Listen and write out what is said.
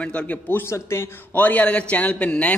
करके पूछ सकते हैं। और यार अगर चैनल पे नए